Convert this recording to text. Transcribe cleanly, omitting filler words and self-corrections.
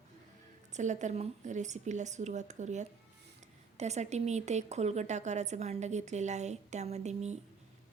चला तर मग रेसिपीला सुरुवात करूयात. त्यासाठी मी इथे एक खोलगट आकाराचं भांडं घेतलेलं आहे. त्यामध्ये मी